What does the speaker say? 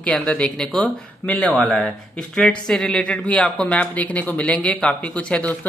के अंदर देखने को मिलने वाला है। स्टेट से रिलेटेड भी आपको मैप देखने को मिलेंगे, काफी कुछ है दोस्तों।